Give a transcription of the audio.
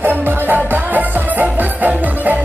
Mă la da așa să vezi că nu te.